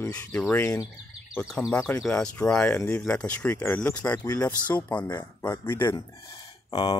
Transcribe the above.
The rain will come back on the glass dry and leave like a streak, and it looks like we left soap on there, but we didn't.